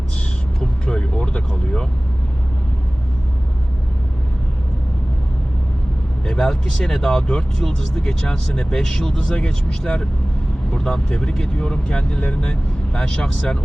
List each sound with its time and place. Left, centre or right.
0.6 s music: centre
6.2 s speech: centre
12.2 s speech: left